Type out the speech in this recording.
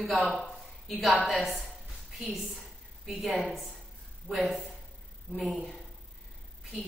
Go. You got this. Peace begins with me. Peace.